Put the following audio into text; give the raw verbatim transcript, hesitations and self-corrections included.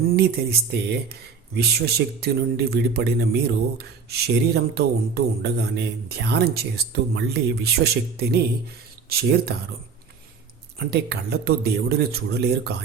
అన్నీ తెలిస్తే విశ్వశక్తి నుండి విడిపడిన మీరు శరీరంతో ఉంటూ ఉండగానే ధ్యానం చేస్తూ మళ్ళీ విశ్వశక్తిని చేరుతారు. అంటే కళ్ళతో దేవుడిని చూడలేరు. కానీ.